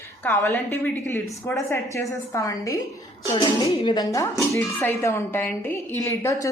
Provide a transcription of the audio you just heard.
కావాలంటే వీటికి లిడ్స్ కూడా సెట్ చేసేస్తామండి. చూడండి, ఈ విధంగా లిడ్స్ అయితే ఉంటాయండి. ఈ లిడ్ వచ్చేసి.